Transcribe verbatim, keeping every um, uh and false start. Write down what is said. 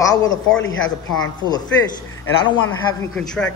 While the Farley has a pond full of fish, and I don't wanna have him contract.